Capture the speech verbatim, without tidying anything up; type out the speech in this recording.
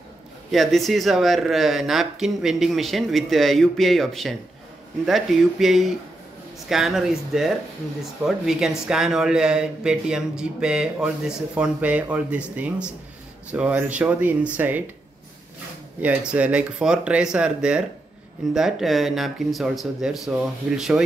Yeah, this is our uh, napkin vending machine with uh, U P I option. In that U P I scanner is there in this spot. We can scan all uh, Paytm, GPay, all this PhonePe, all these things. So I'll show the inside. Yeah, it's uh, like four trays are there. In that uh, napkins also there. So we'll show.